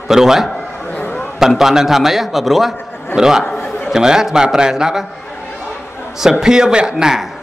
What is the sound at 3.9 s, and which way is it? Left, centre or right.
A man's voice, centre.